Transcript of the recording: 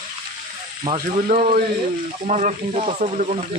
মাসি বললো ওই কুমারঘাট ফোন করতেছে বলে কোন।